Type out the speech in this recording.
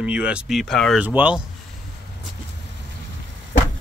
Some USB power as well.